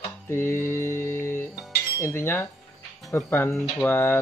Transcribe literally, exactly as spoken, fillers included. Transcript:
Di intinya beban buat.